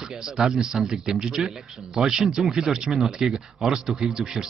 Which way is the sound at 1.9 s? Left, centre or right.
Centre.